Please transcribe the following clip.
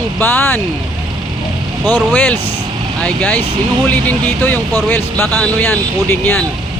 Van. Four wheels. Ay guys, hinuhuli din dito yung four wheels. Baka ano yan, puding yan.